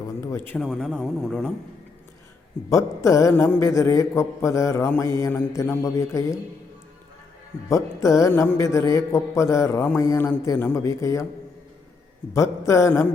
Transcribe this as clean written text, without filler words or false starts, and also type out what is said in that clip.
ಒಂದು ವಚನವನ್ನು ನಾವು ನೋಡೋಣ. ಭಕ್ತ ನಂಬಿದರೆ ಕೊಪ್ಪದ ರಾಮಯ್ಯನಂತೆ ನಂಬಬೇಕಯ್ಯ. ಭಕ್ತ ನಂಬಿದರೆ ಕೊಪ್ಪದ ರಾಮಯ್ಯನಂತೆ ನಂಬಬೇಕಯ್ಯ. ಭಕ್ತ ನಂಬಿ.